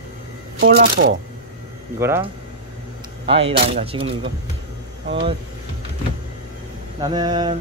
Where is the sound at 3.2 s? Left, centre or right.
Right.